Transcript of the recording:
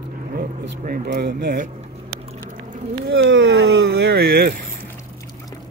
Well, let's bring him by the net. Whoa, there he is.